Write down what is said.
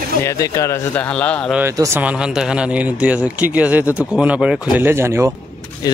Yate car ase tai khan la, aro etu saman khan tai khan ani kena di ase. Ki ki ase etu tu kobo napare, khulile janibo.